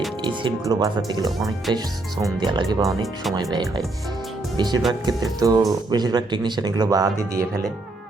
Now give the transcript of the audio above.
এই সেটগুলো বাঁচাতে গেলে অনেকটাই শ্রম দেওয়া লাগে বা অনেক সময় ব্যয় হয়। বেশিরভাগ ক্ষেত্রে তো বেশিরভাগ টেকনিশিয়ান এগুলো বাদই দিয়ে ফেলে।